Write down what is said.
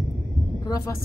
Rafa.